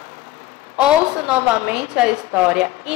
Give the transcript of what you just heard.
Ouça novamente a história e